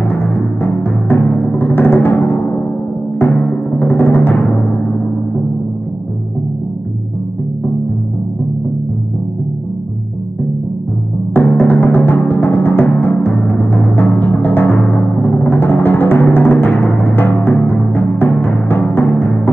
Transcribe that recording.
(no speech)